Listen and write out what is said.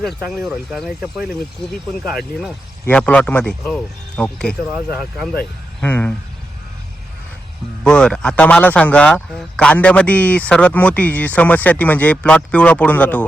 Result चांगले येऊ राहील, कारण याच्या पहिले मी कोबी पण काढली ना. या प्लॉटमध्ये? हो. त्याच्यावर आज हा कांदा आहे. बर, आता मला सांगा, कांद्यामध्ये सर्वात मोठी जी समस्या ती म्हणजे प्लॉट पिवळा पडून जातो.